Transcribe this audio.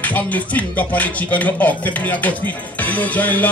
And me finger pon the trigger, no ask if me a go squeak. Me no join.